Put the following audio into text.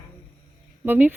บ่มี